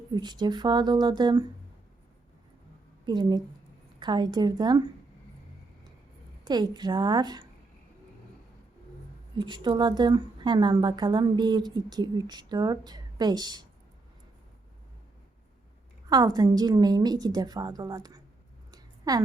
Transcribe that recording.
3 defa doladım. Birini kaydırdım. Tekrar 3 doladım. Hemen bakalım. 1 2 3 4 5. 6. ilmeğimi 2 defa doladım.